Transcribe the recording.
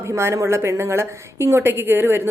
അഭിമാനമുള്ള പെണ്ണുങ്ങൾ ഇങ്ങോട്ടേക്ക് കയറി വരുന്നു.